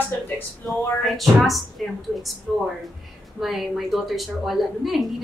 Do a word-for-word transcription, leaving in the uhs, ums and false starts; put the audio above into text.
Them to explore. I trust them to explore. My my daughters are all ano na, hindi.